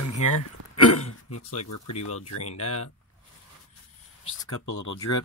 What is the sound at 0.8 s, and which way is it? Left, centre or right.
Speech, left.